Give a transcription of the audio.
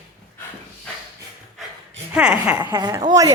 হ্যাঁ হ্যাঁ হ্যাঁ, ওরে।